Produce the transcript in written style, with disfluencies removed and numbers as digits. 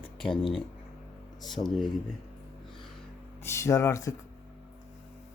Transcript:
Kendini salıyor gibi. Dişiler artık.